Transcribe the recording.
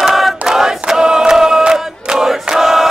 Deutschland, Deutschland.